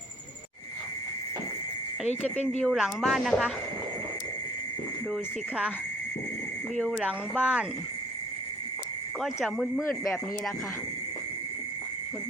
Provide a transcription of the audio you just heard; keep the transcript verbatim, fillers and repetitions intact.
อันนี้จะเป็นวิวหลังบ้านนะคะ ดูสิคะ วิวหลังบ้าน ก็จะมืดๆแบบนี้นะคะ